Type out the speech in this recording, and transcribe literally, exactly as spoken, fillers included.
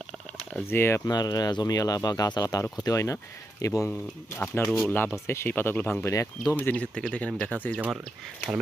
যে আপনার জমিওয়ালা বা গাছওয়ালা তারও ক্ষতি হয় না এবং আপনারও লাভ আছে। সেই পাতাগুলো ভাঙবেন একদম যে নিচের থেকে দেখেন আমি দেখাচ্ছি যে আমার ফার্মের।